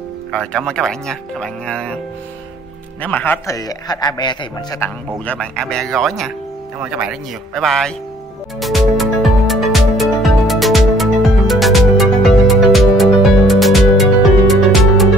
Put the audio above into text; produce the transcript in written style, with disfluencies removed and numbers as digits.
Rồi cảm ơn các bạn nha. Các bạn nếu mà hết thì hết AB thì mình sẽ tặng bù cho bạn AB gói nha. Cảm ơn các bạn rất nhiều. Bye bye.